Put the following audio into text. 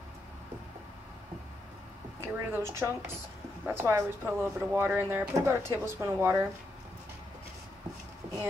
Get rid of those chunks. That's why I always put a little bit of water in there. I put about a tablespoon of water.